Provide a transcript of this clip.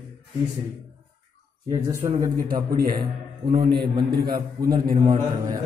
तीसरी, ये जसवंतगढ़ के टापड़िया है, उन्होंने मंदिर का पुनर्निर्माण करवाया।